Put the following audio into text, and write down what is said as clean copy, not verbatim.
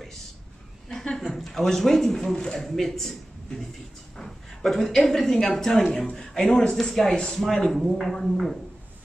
Face. I was waiting for him to admit the defeat. But with everything I'm telling him, I noticed this guy is smiling more and more.